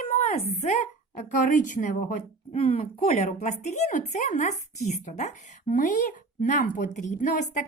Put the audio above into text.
З коричневого кольору пластиліну, це у нас тісто. Да? Нам потрібно ось.